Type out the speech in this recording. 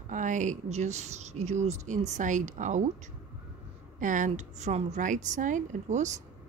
I just used inside out, and from right side it was